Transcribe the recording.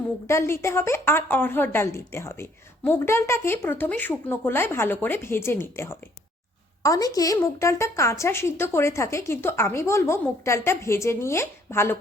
মুগ ডাল দিতে হবে আর অড়হর ডাল দিতে হবে। মুগ ডালটাকে প্রথমে শুকনো খোলায় ভালো করে ভেজে নিতে হবে। অনেকে মুগ ডালটা কাঁচা সিদ্ধ করে থাকে, কিন্তু আমি বলবো মুগ ডালটা ভেজে নিয়ে ভালো।